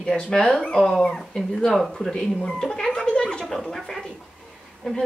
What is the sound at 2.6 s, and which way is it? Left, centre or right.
Speech, centre.